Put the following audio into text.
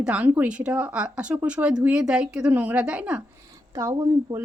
দান করি সেটা আশা করি সবাই ধুয়ে দেয়, কেউ তো নোংরা দেয় না। তাও আমি।